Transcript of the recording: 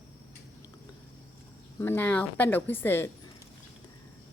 มะนาวแป้นดอกพิเศษ